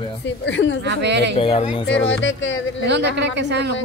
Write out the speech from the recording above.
Sí, pero no A ver, pegaron un solo. Pero es de que ¿De dónde crees que sean los